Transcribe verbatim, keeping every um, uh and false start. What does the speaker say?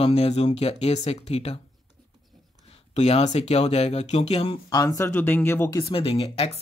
हमने अज्यूम किया ए sec theta. तो यहां से क्या हो जाएगा, क्योंकि हम आंसर जो देंगे वो किस में देंगे, एक्स।